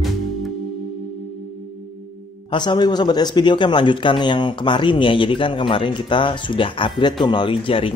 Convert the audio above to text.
Assalamualaikum Sobat SPD, oke melanjutkan yang kemarin ya. Jadi kan kemarin kita sudah upgrade tuh melalui jaringan.